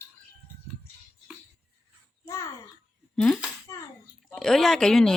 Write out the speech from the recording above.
หืม เออ ยายก็อยู่นี่